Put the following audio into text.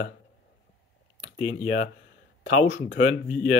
Den ihr tauschen könnt, wie ihr